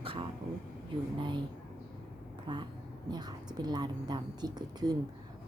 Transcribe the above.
ขาวอยู่ใน พระเนี่ยค่ะจะเป็นลาดำๆที่เกิดขึ้น